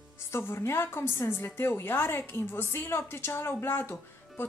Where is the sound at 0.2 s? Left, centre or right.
Left.